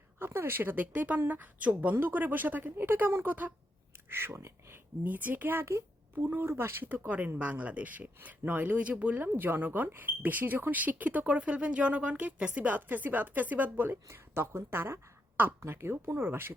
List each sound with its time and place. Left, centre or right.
0.2 s speech: right
3.2 s speech: right
4.1 s speech: right
5.0 s speech: right
7.3 s speech: right
14.1 s a woman's voice: right